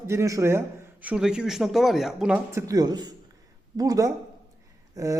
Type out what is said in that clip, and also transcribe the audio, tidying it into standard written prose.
Gelin şuraya. Şuradaki 3 nokta var ya, buna tıklıyoruz. Burada